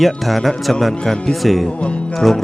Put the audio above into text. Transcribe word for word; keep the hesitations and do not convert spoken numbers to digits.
ยฐานะชำนาญการพิเศษโรง